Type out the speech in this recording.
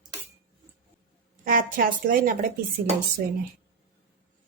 આ છાશ લઈને આપણે પીસી લઈશું એને.